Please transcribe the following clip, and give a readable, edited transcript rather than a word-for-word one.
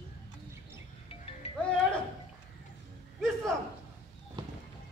विश्राम.